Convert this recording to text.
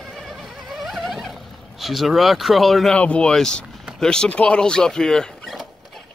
She's a rock crawler now, boys. There's some puddles up here.